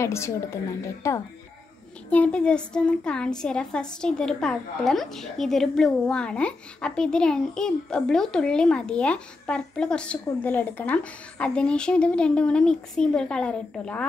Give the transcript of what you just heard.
അടിച്ചു കൊടുക്കുന്നുണ്ട് കേട്ടോ. ഞാനിപ്പോൾ ജസ്റ്റ് ഒന്ന് കാണിച്ചു തരാം. ഫസ്റ്റ് ഇതൊരു പർപ്പിളും ഇതൊരു ബ്ലൂ ആണ്. അപ്പോൾ ഇത് ഈ ബ്ലൂ തുള്ളി മതിയെ, പർപ്പിൾ കുറച്ച് കൂടുതൽ എടുക്കണം. അതിനുശേഷം ഇത് രണ്ടും കൂടെ മിക്സ് ചെയ്യുമ്പോൾ ഒരു കളർ കിട്ടുമല്ലോ.